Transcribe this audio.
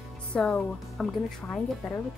So I'm gonna try and get better with